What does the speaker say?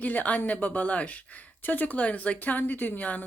Sevgili anne babalar, çocuklarınıza kendi dünyanızı